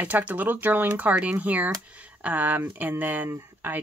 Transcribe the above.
I tucked a little journaling card in here, and then I